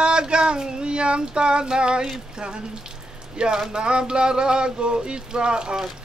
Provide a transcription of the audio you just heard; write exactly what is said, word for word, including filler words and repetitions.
Dagang yan tanaitan, yana blarago itra.